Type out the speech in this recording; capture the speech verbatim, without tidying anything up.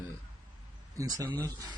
İnsanlar.